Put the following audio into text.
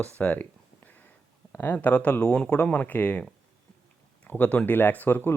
శారీ. తర్వాత లోన్ కూడా మనకి ఒక 20 lakhs వరకు.